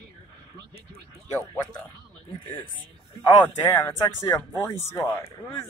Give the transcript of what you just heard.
Yo, what the? Who this? Oh, damn, it's actually a boy squad. Who's